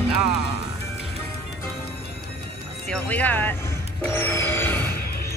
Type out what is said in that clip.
Ah. Let's see what we got.